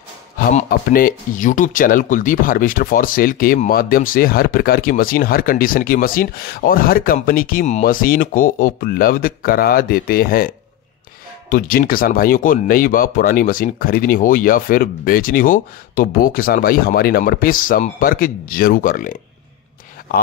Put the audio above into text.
हम अपने YouTube channel Kuldeep harvester for sale के माध्यम से हर प्रकार की मशीन, हर कंडीशन की मशीन और हर कंपनी की मशीन को उपलब्ध करा देते हैं। तो जिन किसान भाइयों को नई व पुरानी मशीन खरीदनी हो या फिर बेचनी हो तो वो किसान भाई हमारे नंबर पे संपर्क जरूर कर लें।